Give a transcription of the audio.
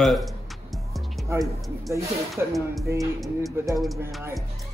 Like you could have took me on a date, but that would have been like.